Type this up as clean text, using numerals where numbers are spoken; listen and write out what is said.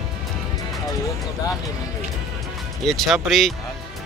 ये छपरी।